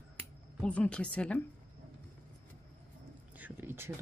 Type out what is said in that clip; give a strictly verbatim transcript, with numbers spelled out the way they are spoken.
Uzun keselim. Şöyle içe